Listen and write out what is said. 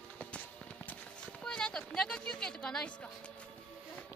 これなんか中休憩とかないっすか？